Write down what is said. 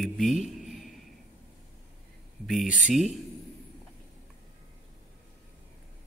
B, B C.